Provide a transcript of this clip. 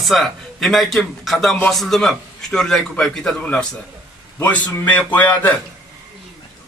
Demakki, qadam bosildimi, 3-4 yildan ko'payib ketadi bu narsa. Bo'ysunmay qo'yadi.